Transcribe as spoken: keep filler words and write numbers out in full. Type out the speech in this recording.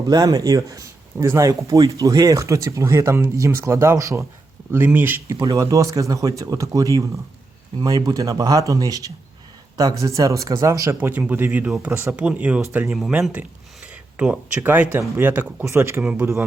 Проблеми і, не знаю, купують плуги, хто ці плуги там їм складав, що леміш і польова доска знаходяться отако рівно. Він має бути набагато нижче. Так, за це розказав, ще потім буде відео про сапун і остальні моменти. То чекайте, бо я так кусочками буду вам.